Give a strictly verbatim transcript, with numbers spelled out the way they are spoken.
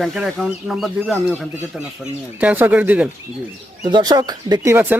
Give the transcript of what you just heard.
ব্যাংকের account number দিবে, আমি ওখান থেকে ট্রান্সফার নিয়ে আসবো। ট্রান্সফার করে দিবেন। জি। তো দর্শক দেখতেই পাচ্ছেন।